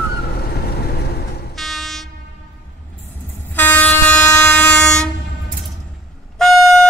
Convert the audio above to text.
(no speech)